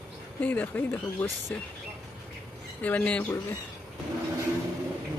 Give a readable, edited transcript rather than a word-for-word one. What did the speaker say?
এই দেখো, এই দেখো বসছে, এবার নেমে পড়বে।